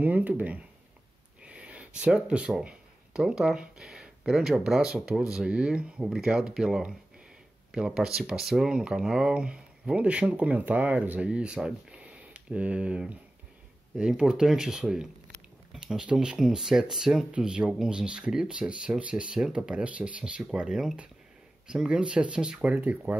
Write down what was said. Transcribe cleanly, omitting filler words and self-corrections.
Muito bem. Certo, pessoal? Então tá. Grande abraço a todos aí. Obrigado pela participação no canal. Vão deixando comentários aí, sabe? É importante isso aí. Nós estamos com 700 e alguns inscritos, 760, parece 740. Se não me engano, 744.